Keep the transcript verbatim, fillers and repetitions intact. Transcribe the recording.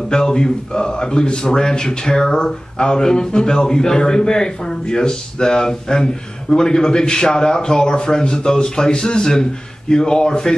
Bellevue, uh, I believe it's the Ranch of Terror out of the Bellevue Berry. Bellevue Berry Farm. Yes, the, and we want to give a big shout out to all our friends at those places, and you all are faithful.